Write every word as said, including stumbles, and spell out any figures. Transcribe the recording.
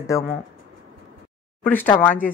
ఇప్పుడు stove on చేసి.